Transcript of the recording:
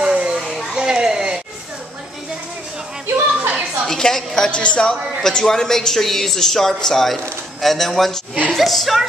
Yay! You won't cut yourself. You can't cut yourself, but you want to make sure you use the sharp side. And then once This sharp.